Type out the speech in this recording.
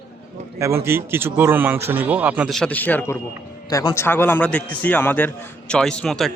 এবং কি কিছু গরুর মাংস নিব, আপনাদের সাথে শেয়ার করব। তো এখন ছাগল আমরা দেখতেছি, আমাদের চয়েস মতো।